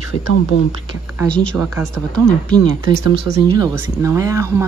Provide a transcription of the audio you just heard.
Foi tão bom, porque a gente chegou a casa tava tão limpinha, então estamos fazendo de novo, assim, não é arrumar.